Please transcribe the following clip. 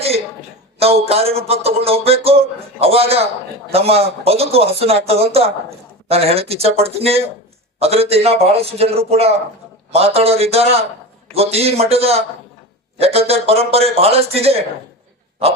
ನಾವು ಕಾರ್ಯರೂಪಕ್ಕೆ ತಗೊಂಡು ಹೋಗ್ಬೇಕು. ಅವಾಗ ನಮ್ಮ ಬದುಕು ಹಸನಾಗ್ತದಂತ ನಾನು ಹೇಳಕ್ ಇಚ್ಛೆ ಪಡ್ತೀನಿ. ಅದ್ರ ರೀತಿ ಇನ್ನ ಬಹಳಷ್ಟು ಜನರು ಕೂಡ ಮಾತಾಡೋರು ಇದ್ದಾರ. ಇವತ್ತು ಈ ಮಠದ ಯಾಕಂದ್ರೆ ಪರಂಪರೆ ಬಹಳಷ್ಟಿದೆ. ಆ.